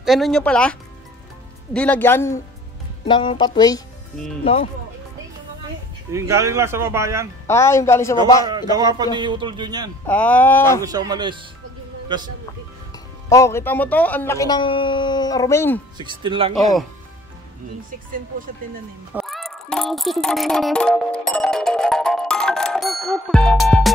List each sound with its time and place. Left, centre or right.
0.0 s speech: centre
6.1 s a man's voice: centre
7.4 s speech: centre
8.5 s a man's voice: centre
10.0 s speech: centre
10.8 s a man's voice: centre
12.9 s speech: centre
16.0 s a man's voice: centre
19.1 s music: centre